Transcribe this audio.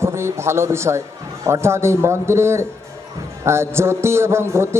খুবই ভালো বিষয়। অর্থাৎ এই মন্দিরের জ্যোতি এবং গতি।